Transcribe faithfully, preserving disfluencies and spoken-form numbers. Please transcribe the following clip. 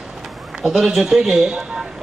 ಅದರ ಜೊತೆಗೆ.